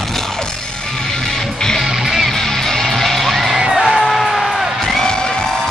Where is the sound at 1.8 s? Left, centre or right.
Centre.